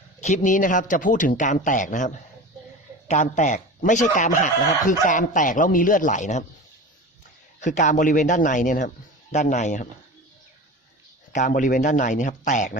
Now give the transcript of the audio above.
คลิปนี้นะครับจะพูดถึงกรามแตกนะครับ กรามแตกไม่ใช่กรามหักนะครับ คือกรามแตกแล้วมีเลือดไหลนะครับ คือกรามบริเวณด้านในเนี่ยนะครับ ด้านในครับ กรามบริเวณด้านในนี่ครับ แตกนะ